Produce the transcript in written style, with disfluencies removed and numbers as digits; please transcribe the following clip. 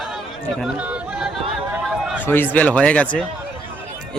এখানে switch bell হয়ে গেছে।